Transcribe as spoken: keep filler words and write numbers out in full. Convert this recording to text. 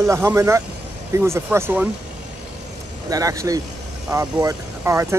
Hamanat, he was the first one that actually uh, brought our attention.